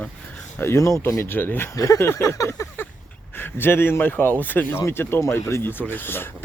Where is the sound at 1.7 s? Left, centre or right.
Left.